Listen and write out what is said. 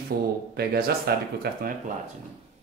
For pegar já sabe que o cartão é Platinum.